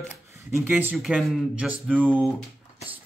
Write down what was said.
In case you can just do.